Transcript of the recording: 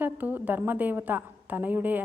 సాక్షాత్తు ధర్మదేవత తనయుడే.